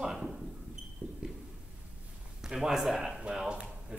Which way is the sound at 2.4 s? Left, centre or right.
Centre.